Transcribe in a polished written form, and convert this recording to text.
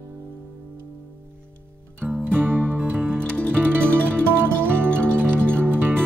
(no speech)